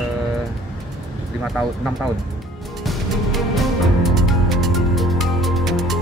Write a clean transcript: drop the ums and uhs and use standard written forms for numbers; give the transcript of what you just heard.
5 tahun, 6 tahun.